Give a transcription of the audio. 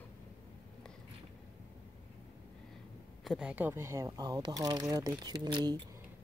The back of it have all the hardware that you need.